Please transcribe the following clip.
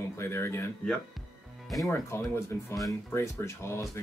And play there again. Yep. Anywhere in Collingwood's been fun. Bracebridge Hall has been